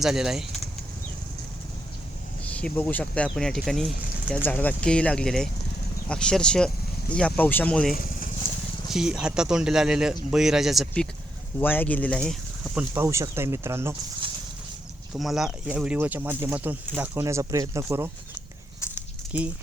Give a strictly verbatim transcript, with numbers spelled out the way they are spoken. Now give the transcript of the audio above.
झालेला आहे. हे बघू शकता आपण या ठिकाणी या झाडाला केळी लागलेली आहे. अक्षरशः या पावसामुळे ही हातातोंडीला आलेलं बळीराजाचं पीक वाया गेलेलं आहे. आपण पाहू शकताय मित्रांनो, तुम्हाला या व्हिडिओच्या माध्यमातून दाखवण्याचा प्रयत्न करू की.